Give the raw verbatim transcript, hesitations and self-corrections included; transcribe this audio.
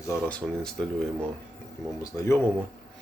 Зараз вони інсталюємо моєму знайомому.